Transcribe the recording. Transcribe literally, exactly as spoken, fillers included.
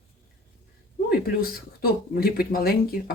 Ну і плюс, хто ліпить маленькі, а